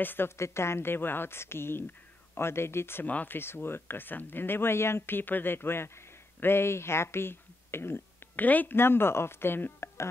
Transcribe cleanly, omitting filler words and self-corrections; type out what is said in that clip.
Rest of the time they were out skiing or they did some office work or something. They were young people that were very happy. A great number of them.